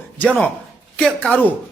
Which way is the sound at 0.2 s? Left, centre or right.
Centre.